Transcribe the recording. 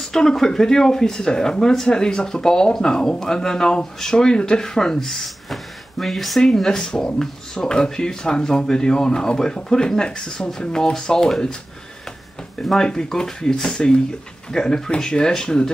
Just done a quick video for you today. I'm going to take these off the board now and then I'll show you the difference. I mean, you've seen this one sort of a few times on video now, but if I put it next to something more solid, it might be good for you to see, get an appreciation of the